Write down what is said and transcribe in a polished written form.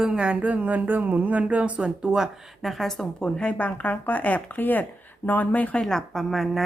รื่องงานเรื่องเงินเรื่องหมุนเงินเรื่องส่วนตัวนะคะ ส่งผลให้บางครั้งก็แอบเครียด นอนไม่ค่อยหลับประมาณนั้น